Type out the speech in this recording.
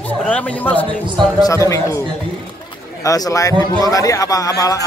Sebenarnya minimal seminggu. Satu minggu. Selain dipukul tadi apa